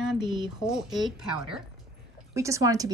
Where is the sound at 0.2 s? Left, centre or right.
Centre.